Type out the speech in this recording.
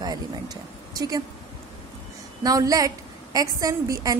Element है, ठीक है। Now let xn be an